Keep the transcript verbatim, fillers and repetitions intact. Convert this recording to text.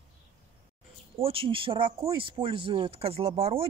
Очень широко используют козлобородник.